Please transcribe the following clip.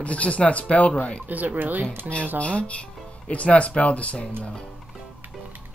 It's just not spelled right. Is it really? Okay. In Arizona? It's not spelled the same, though.